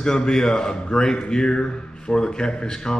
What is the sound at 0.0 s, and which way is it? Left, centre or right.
Speech, left.